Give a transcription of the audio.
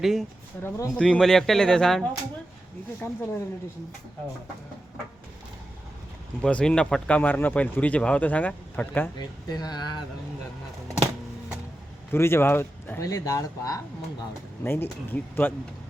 तुम्ही मला एकट्याला देसान. इथे काम चालू आहे रेल्वे स्टेशन. बस होईन ना फटका मारणं पहिले. तुरीचे भाव तर सांगा फटका. भेटते ना जाऊन ना तुम्ही. तुरीचे भाव. पहिले डाळ पहा, मग भाव ठरवा. नाही नाही.